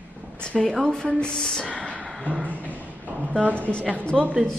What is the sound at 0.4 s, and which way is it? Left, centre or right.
Speech, centre.